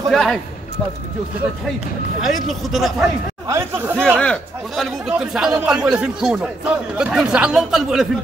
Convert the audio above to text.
عيط الخضرة، عيط الخضرة. سير ونقلبوا قدام شاء الله، نقلبوا على فين نكونوا، قدام شاء الله نقلبوا على فين.